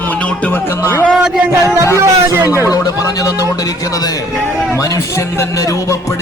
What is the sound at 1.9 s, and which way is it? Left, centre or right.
Speech, right.